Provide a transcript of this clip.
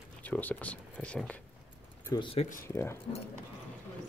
206, I think. 206? Yeah.